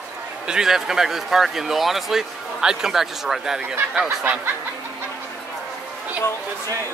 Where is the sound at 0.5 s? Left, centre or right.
Centre.